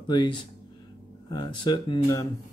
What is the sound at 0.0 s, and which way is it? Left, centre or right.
Speech, centre.